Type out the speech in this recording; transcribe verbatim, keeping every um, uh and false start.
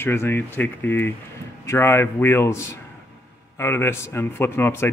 Is I need to take the drive wheels out of this and flip them upside